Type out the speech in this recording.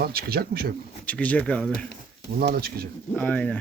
Çıkacak mı şöyle? Çıkacak abi. Bunlar da çıkacak. Aynen.